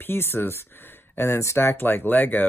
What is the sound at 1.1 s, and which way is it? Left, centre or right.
Speech, left.